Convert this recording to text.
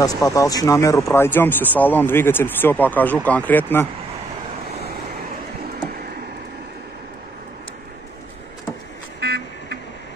Сейчас по толщиномеру пройдемся, салон, двигатель, все покажу конкретно.